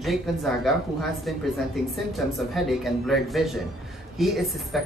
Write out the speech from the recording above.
Jake Gonzaga, who has been presenting symptoms of headache and blurred vision. He is suspected.